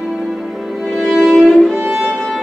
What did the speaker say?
(no speech)